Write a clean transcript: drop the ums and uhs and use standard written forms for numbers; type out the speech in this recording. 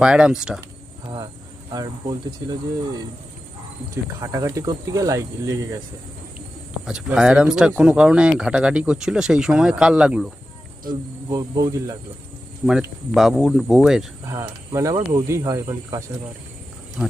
Fire আর্মসটা? হ্যাঁ, আর বলতেছিল যে ঘাটাঘাটি করতে গিয়ে লেগে গেছে। আচ্ছা, ফায়ার আর্মসটা কোনো কারণে ঘাটাঘাটি করছিল, সেই সময় কার লাগলো? ওই বৌদির লাগলো। মানে বাবুর বউয়ের? হ্যাঁ, মানে আমার বৌদি হয়, মানে পাশের বাড়ি।